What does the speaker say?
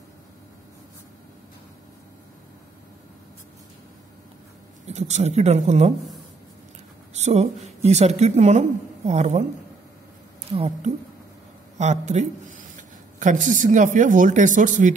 ఇది ఒక సర్క్యూట్ అనుకుందాం. సో ఈ సర్క్యూట్ని మనం R1, R2, R3 consisting of a voltage source.